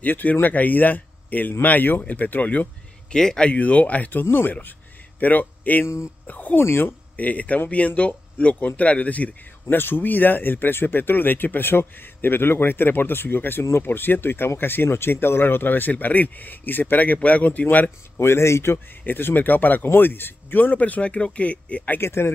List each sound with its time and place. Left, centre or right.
0.0 s speech: left
3.1 s speech: centre
3.5 s speech: left
6.6 s speech: left
7.2 s speech: left
9.8 s speech: left
18.2 s speech: left
19.0 s speech: left
22.0 s speech: left